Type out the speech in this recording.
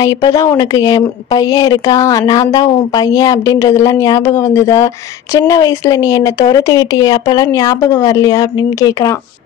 இப்போதான் உனக்கு என் பையன் இருக்கான், நான் தான் உன் பையன் அப்படின்றதெல்லாம் ஞாபகம் வந்ததா? சின்ன வயசுல நீ என்னை துரத்தி விட்டியே, அப்போல்லாம் ஞாபகம் வரலையா அப்படின்னு கேட்குறான்.